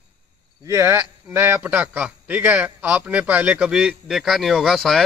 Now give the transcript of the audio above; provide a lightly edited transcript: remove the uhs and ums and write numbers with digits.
ये है नया पटाखा, ठीक है, आपने पहले कभी देखा नहीं होगा शायद।